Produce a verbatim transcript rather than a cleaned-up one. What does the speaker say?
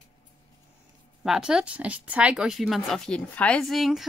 Wartet, ich zeige euch, wie man es auf jeden Fall sehen kann.